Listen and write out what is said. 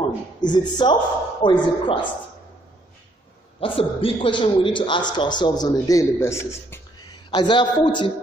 On? Is it self or is it Christ? That's a big question we need to ask ourselves on a daily basis. Isaiah 40.